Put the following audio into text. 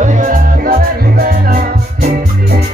Llorando de mi pena.